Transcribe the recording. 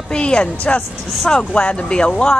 And just so glad to be alive.